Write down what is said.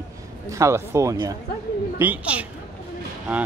California beach.